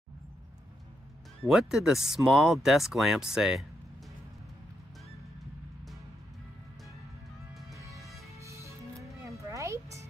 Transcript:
What did the small desk lamp say? Shimmery and bright.